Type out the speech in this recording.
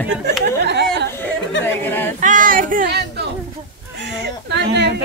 Ay. No.